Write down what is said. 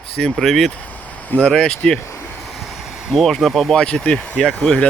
Всім привіт! Нарешті можна побачити, як виглядає.